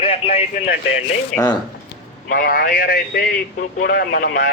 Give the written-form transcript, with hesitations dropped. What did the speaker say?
ఎట్లా అయిపోయిందంటే అండి, మా మామయ్య గారు అయితే ఇప్పుడు కూడా మన.